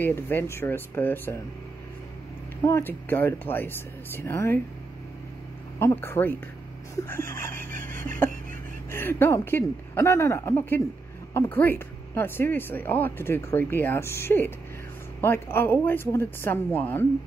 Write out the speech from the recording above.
Adventurous person. I like to go to places, you know. I'm a creep. No, I'm kidding. Oh, no, I'm not kidding. I'm a creep. No, seriously, I like to do creepy ass shit. Like, I always wanted someone.